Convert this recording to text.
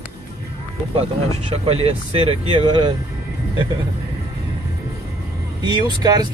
Opa, tem uma chacoalheira aqui agora. E os caras.